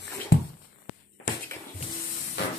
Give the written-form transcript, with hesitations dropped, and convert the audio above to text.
Ко мне. Иди ко мне.